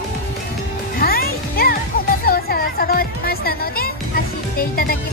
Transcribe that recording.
はい、ではこの走者が揃いましたので走っていただき。